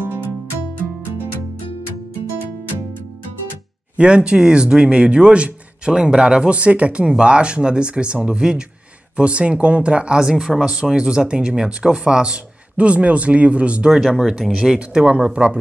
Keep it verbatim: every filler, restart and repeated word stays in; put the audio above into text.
E antes do e-mail de hoje, deixa eu lembrar a você que aqui embaixo na descrição do vídeo você encontra as informações dos atendimentos que eu faço, dos meus livros Dor de Amor Tem Jeito, Teu Amor Próprio.